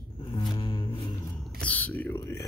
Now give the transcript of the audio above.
Let's see what we